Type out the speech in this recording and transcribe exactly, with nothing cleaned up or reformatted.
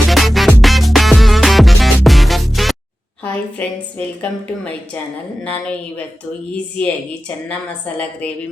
Hi friends, welcome to my channel. ನಾನು ಇವತ್ತು ಈಸಿಯಾಗಿ ಚನ್ನ ಮಸಾಲ ಗ್ರೇವಿ.